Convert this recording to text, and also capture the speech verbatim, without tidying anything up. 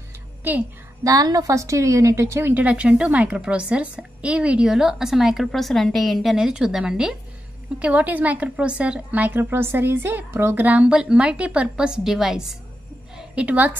Okay, దానిలో first unit వచ్చి introduction to microprocessors. ఈ వీడియోలో అసలు మైక్రోప్రాసెసర్ అంటే ఏంటి అనేది చూద్దామండి. Okay, what is microprocessor? Microprocessor is a programmable multipurpose device. It works.